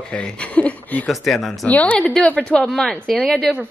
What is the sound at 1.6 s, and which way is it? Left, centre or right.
Speech, left.